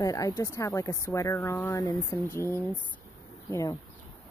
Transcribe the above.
But I just have like a sweater on and some jeans, you know.